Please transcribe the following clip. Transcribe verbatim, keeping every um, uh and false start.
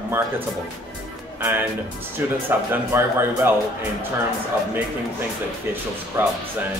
Marketable. And students have done very, very well in terms of making things like facial scrubs and